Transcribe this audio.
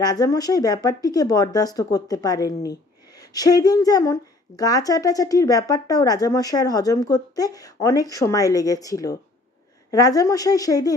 রাজামশাই ব্যাপারটিকে বরদাস্ত করতে পারেননি। সেই দিন যেমন গা চাটাচাটির ব্যাপারটাও রাজামশাইয়ের হজম করতে অনেক সময় লেগেছিল। রাজামশাই সেই দিন।